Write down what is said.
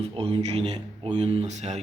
Oyuncu yine oyunla sergi.